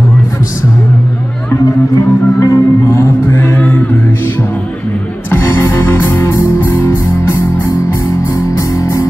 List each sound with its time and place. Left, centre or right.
2.0 s music: left
5.3 s music: left
8.5 s music: left